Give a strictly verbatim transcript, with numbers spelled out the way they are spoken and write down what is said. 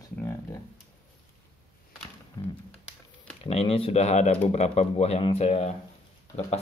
Sini ada. Hmm. Karena ini sudah ada beberapa buah yang saya lepas.